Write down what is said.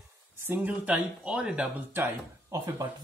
Single type or a double type of a butt.